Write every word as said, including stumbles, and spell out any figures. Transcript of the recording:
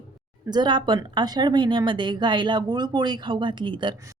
जर आपण आषाढ महिन्यामध्ये गायीला गुळपोळी खाऊ घातली तर.